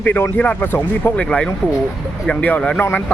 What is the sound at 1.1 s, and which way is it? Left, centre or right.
Speech, centre.